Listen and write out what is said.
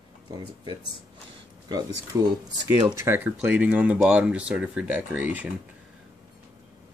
As long as it fits. Got this cool scale checker plating on the bottom, just sort of for decoration.